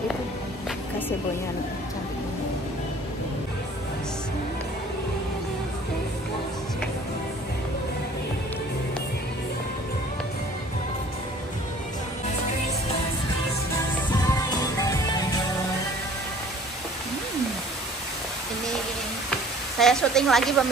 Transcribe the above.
Itu gazebo-nya nih, cantik banget. Ini saya syuting lagi.